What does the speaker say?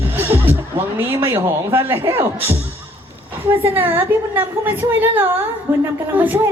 วังนี้ไม่หอมซะแล้ว วาสนาพี่บุญนำเข้ามาช่วยแล้วเหรอ บุญนำกำลังมาช่วย